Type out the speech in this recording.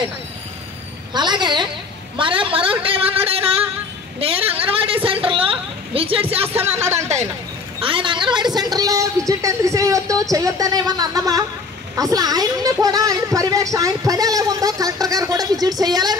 అలాగే మరొకటి ఏమన్నాడు ఆయన, నేను అంగన్వాడీ సెంటర్లో విజిట్ చేస్తానన్నాడు అంట ఆయన. ఆయన అంగన్వాడీ సెంటర్లో విజిట్ ఎందుకు చేయొద్దని ఏమన్నా అన్నమా? అసలు ఆయన్ని కూడా ఆయన పర్యవేక్షణ, ఆయన పని ఎలా ఉందో కలెక్టర్ గారు కూడా విజిట్ చేయాలని.